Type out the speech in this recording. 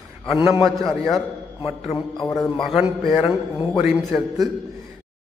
அன்னமாச்சாரியார் மற்றும் அவரது மகன் பேரன் மூவரையும் சேர்த்து.